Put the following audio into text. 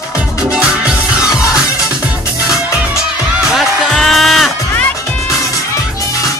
マキさん。